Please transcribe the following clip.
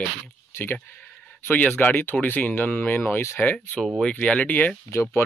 रहती है, ठीक है। सो यस, गाड़ी थोड़ी सी इंजन में नॉइस है, सो वो एक रियलिटी है जो।